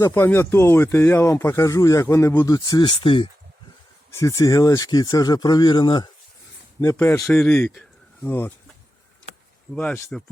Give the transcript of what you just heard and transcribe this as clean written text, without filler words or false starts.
Запам'ятовуйте, я вам покажу, як вони будуть цвісти. Всі ці гілочки. Це вже провірено не перший рік. От. Бачите.